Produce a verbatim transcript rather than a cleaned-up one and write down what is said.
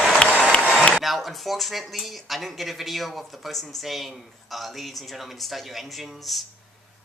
Now, unfortunately, I didn't get a video of the person saying, uh, ladies and gentlemen, start your engines.